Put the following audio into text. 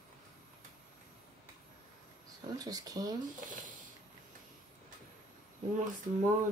Someone just came. You must.